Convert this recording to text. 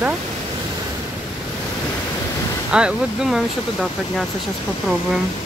Да? А вот думаем еще туда подняться, сейчас попробуем.